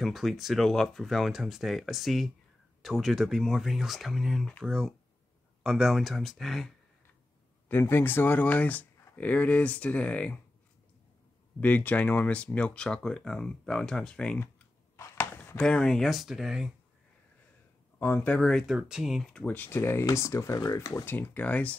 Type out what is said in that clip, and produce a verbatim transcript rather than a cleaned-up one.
Completes it a lot for Valentine's Day. I see, told you there'll be more videos coming in for on Valentine's Day. Didn't think so otherwise. Here it is today. Big ginormous milk chocolate um, Valentine's thing. Apparently yesterday, on February thirteenth, which today is still February fourteenth, guys.